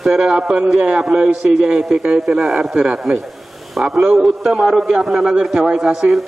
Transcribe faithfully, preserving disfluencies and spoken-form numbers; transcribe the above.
तर आपण जे आहे, आपलं आयुष्य जे आहे ते काही त्याला अर्थ राहत नाही. आपलं उत्तम आरोग्य आपल्याला जर ठेवायचं असेल.